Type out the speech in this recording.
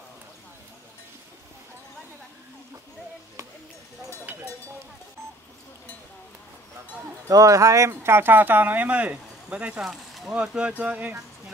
Rồi hai em chào chào chào nào em ơi. Bên đây chào. Đúng rồi, tươi tươi em.